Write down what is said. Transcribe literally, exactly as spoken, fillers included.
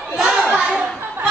Love.